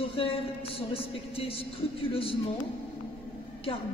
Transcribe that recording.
Horaires sont respectés scrupuleusement, car.